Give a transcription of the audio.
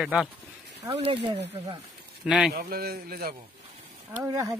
डाल। आओ ले जा तो। नहीं। अब ले जाबो। और।